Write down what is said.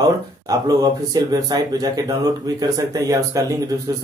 और आप लोग ऑफिशियल वेबसाइट पे जाके डाउनलोड भी कर सकते हैं या उसका लिंक डिस्क्रिप्शन।